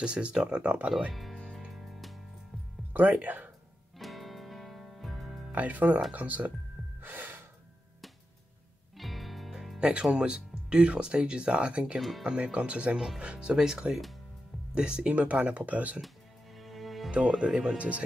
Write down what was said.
This is dot dot dot, by the way. Great. I had fun at that concert. Next one was, dude, what stage is that? I think I may have gone to the same one. So basically, this emo pineapple person thought that they went to the same